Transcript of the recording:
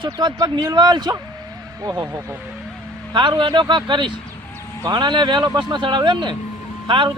તો જ પગ મિલવા છો. ઓહો હો હો, સારું, એડો કાંક કરીશ. ભાણાને વહેલો બસમાં ચડાવું એમ ને? સારું.